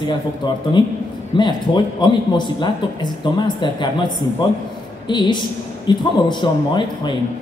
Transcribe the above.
El fog tartani, mert hogy amit most itt láttok, ez itt a Mastercard nagy színpad, és itt hamarosan majd, ha én